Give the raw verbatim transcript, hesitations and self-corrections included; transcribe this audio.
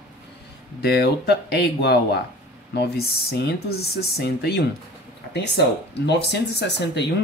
Delta é igual a novecentos e sessenta e um. Atenção, novecentos e sessenta e um.